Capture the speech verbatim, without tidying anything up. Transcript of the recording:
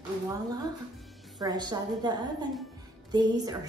Voila, fresh out of the oven. These are